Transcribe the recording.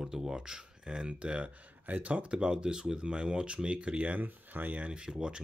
The watch. And I talked about this with my watchmaker Jan. Hi Jan, if you're watching.